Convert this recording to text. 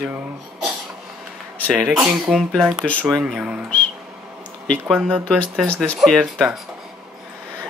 Yo seré quien cumpla tus sueños y cuando tú estés despierta.